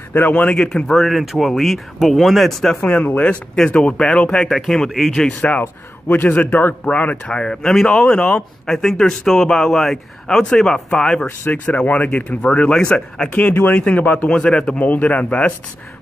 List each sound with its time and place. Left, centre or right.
0.1 s speech: left
0.6 s a man's voice: centre
1.1 s speech: centre
2.8 s speech: left
3.5 s a man's voice: centre
4.5 s a man's voice: centre
5.6 s a man's voice: left
7.2 s a man's voice: centre
8.6 s a man's voice: centre
11.5 s speech: left
14.8 s speech: left